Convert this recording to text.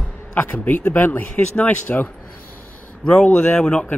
I can beat the Bentley. It's nice though. Roller there, we're not going